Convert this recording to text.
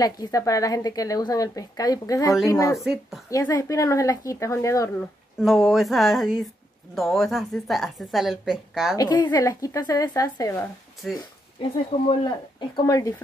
Aquí está para la gente que le usan el pescado. Y porque esas con espinas, limoncito. Y esas espinas no se las quitas, son de adorno. No, esas así sale el pescado. Es que si se las quita se deshace, va. Sí. Eso es como el disfraz.